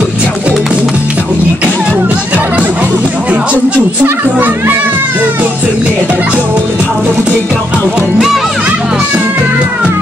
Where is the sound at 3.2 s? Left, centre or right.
Right.